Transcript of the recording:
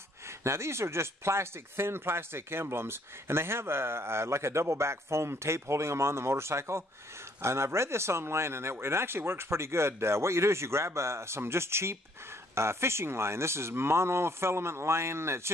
Now these are just plastic, thin plastic emblems, and they have like a double back foam tape holding them on the motorcycle. And I've read this online, and it actually works pretty good. What you do is you grab some just cheap fishing line. This is monofilament line. It's